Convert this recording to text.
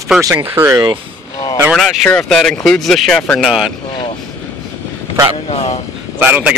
Person crew. And we're not sure if that includes the chef or not. I don't think.